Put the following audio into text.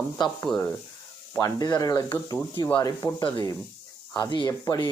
தப்பு. பண்டிதர்களுக்கு தூக்கி வாரி போட்டது. அது எப்படி?